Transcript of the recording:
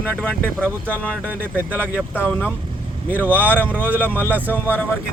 ఉన్నటువంటి ప్రభుత్వంలో ఉన్నటువంటి పెద్దలకు చెప్తా ఉన్నాం, మీరు వారం రోజుల మళ్ళా సోమవారం వరకు.